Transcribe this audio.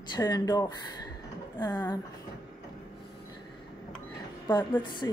Turned off. But let's see.